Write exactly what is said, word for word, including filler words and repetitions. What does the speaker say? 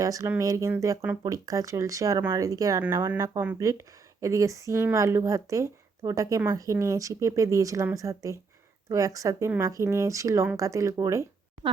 আসলাম। মেয়ের কিন্তু এখনও পরীক্ষা চলছে, আর আমার এদিকে রান্নাবান্না কমপ্লিট। এদিকে শিম আলু ভাতে, তো ওটাকে মাখিয়ে নিয়েছি, পেঁপে দিয়েছিলাম সাথে, তো একসাথে মাখিয়ে নিয়েছি লঙ্কা তেল করে।